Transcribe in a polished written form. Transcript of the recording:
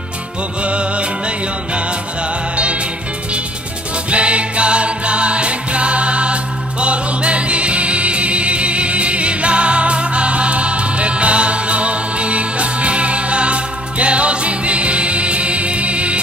Povrne jo nazaj. Poglej, kar naenkrat porumenila, pred mano neka slika je oživila.